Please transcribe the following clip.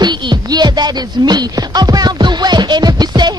Yeah, that is me. Around the way, and if you say